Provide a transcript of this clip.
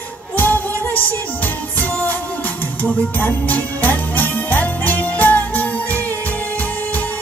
我袂来心转，我欲等你，等你，等你，等你。